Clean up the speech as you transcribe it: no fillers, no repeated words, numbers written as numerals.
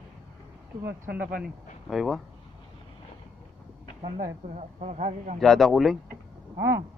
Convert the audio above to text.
Too much ठंडा पानी। Aywa. ठंडा है पूरा, थोड़ा खा के काम। ज़्यादा cooling? हाँ।